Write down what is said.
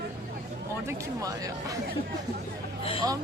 Orada kim var ya?